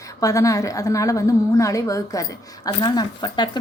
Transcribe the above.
16. அதனால் வந்து 3ஆலே வகுக்காது. அதனால் நான் டக்கு.